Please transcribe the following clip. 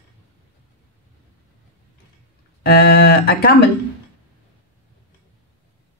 A camel.